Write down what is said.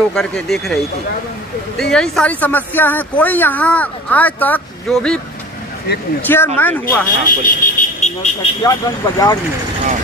होकर के देख रही थी। तो यही सारी समस्या है। कोई यहाँ आज तक जो भी चेयरमैन हुआ है नरकटियागंज बाजार में।